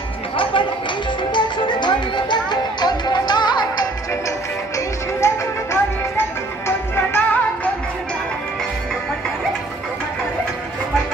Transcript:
আবার এই সুরাসুর ধরে দেখো কঞ্জনা কঞ্জনা, এই সুরাসুর ধরে দেখো কঞ্জনা কঞ্জনা। তোমার ঘরে, তোমার ঘরে, তোমার।